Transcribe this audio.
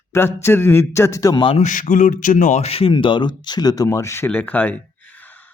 প্রাচ্যের নির্যাতিত মানুষগুলোর জন্য অসীম দরদ ছিল তোমার সে লেখায়।